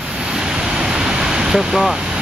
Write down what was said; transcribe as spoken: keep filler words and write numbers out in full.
Took off.